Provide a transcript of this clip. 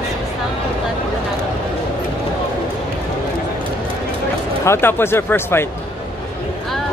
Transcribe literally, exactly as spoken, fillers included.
Basta ang importante, panalo ko. How tough was your first fight? Ah,